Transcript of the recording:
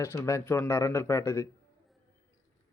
National bank చూడండి, అరండల్పేట ఇది.